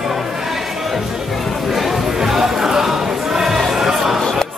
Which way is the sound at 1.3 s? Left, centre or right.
Centre.